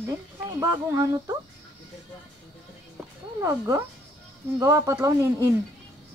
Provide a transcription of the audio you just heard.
Din, ay bagong ano to? Talaga? Yung gawa patlaw nin in.